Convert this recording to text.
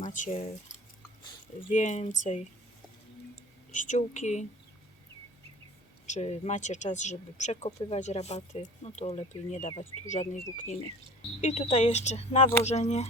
Macie więcej ściółki, czy macie czas, żeby przekopywać rabaty, no to lepiej nie dawać tu żadnej włókniny. I tutaj jeszcze nawożenie.